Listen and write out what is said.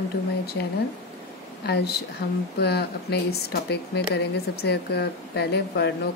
To my channel. आज हम अपने इस टॉपिक में करेंगे सबसे पहले वर्णों।